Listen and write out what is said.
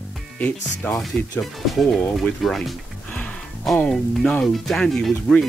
It started to pour with rain. Oh no, Dandy was really